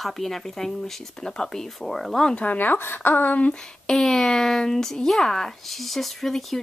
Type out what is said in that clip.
Puppy and everything. She's been a puppy for a long time now. And yeah, she's just really cute.